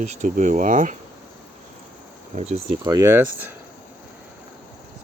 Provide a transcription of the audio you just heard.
Gdzieś tu była. A gdzie znikła? Jest.